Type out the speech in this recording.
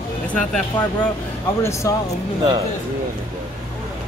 It's not that far, bro. I would have saw a woman like this.